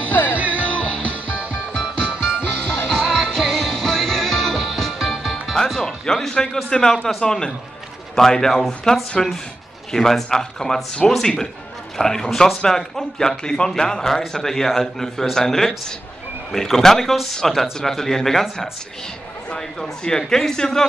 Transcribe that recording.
Also, Jolli Schrenk und Stim Árnason, beide auf Platz 5, jeweils 8,27. Kleine vom Schlossberg und Bjartli von Berla. Den Preis hat er hier erhalten für seinen Ritt mit Kopernikus und dazu gratulieren wir ganz herzlich. Zeigt uns hier Geysir.